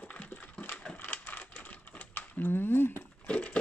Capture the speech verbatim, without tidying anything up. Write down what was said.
อืม